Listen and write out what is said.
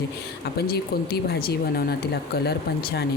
आपण जी कोणती भाजी बनवणार तिला कलर पण छान.